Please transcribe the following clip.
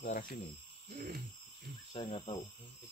Ke arah sini. Saya nggak tahu.